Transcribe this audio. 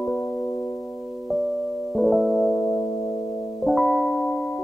(no speech)